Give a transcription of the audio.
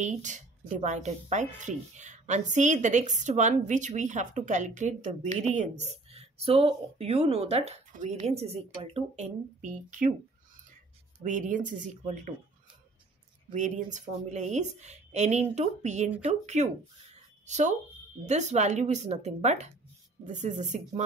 8 divided by 3. And see the next one, which we have to calculate the variance. So you know that variance is equal to NPQ. Variance is equal to, variance formula is N into P into Q. So this value is nothing but, this is a sigma.